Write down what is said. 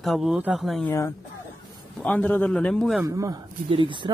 Tablo taxlangan. Bu antradarlar ham bo'lganmi? Nima? Videoregistr.